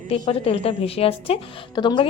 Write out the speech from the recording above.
দেখতেই পাচ্ছ তেলটা ভেসে আসছে। তো তোমরা।